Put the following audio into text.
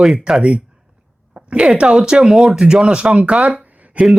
ইত্যাদি। এটা হচ্ছে মোট জনসংখ্যার হিন্দু।